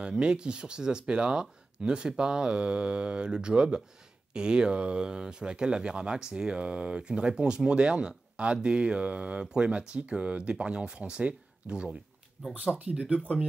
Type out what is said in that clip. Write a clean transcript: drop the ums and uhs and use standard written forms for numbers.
Mais qui sur ces aspects-là ne fait pas le job et sur laquelle la Veramax est une réponse moderne à des problématiques d'épargnants français d'aujourd'hui. Donc sortie des deux premiers.